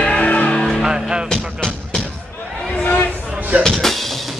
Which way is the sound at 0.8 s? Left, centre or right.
Centre.